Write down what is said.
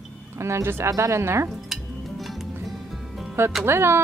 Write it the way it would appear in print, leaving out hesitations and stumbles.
And then just add that in there. Put the lid on.